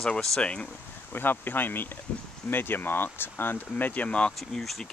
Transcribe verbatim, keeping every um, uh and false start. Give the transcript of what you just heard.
As I was saying, we have behind me MediaMarkt, and MediaMarkt usually